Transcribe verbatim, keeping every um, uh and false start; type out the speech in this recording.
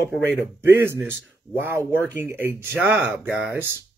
Incorporate a business while working a job, guys.